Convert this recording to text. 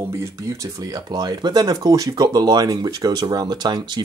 Hornby is beautifully applied. But then, of course, you've got the lining which goes around the tanks.